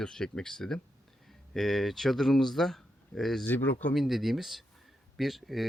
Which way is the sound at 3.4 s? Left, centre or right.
Left.